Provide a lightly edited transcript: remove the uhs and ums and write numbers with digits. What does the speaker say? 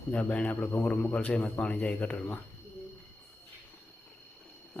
જ્યાં બાયણે આપણે ભૂંગળું મોકલશે એમાં પાણી જાય ગટરમાં.